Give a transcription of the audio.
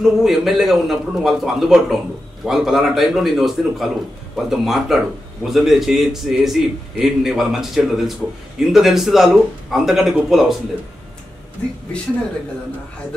నువ్వు ఎమ్మెల్యేగా ఉన్నప్పుడు నువ్వు వాళ్ళతో అందుబాటులో ఉండు. వాళ్ళు పలానా టైంలో నేను వస్తే నువ్వు కలువు, వాళ్ళతో మాట్లాడు, భుజం మీద చేసి ఏం వాళ్ళ మంచి చెడులో తెలుసుకో. ఇంత తెలిస్తే చాలు, అంతకంటే గొప్పలు అవసరం లేదు. ఇది విజయనగరం కదన్న.